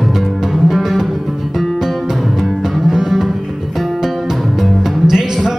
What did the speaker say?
Days.